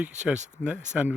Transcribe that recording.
İçerisinde Esenyurt.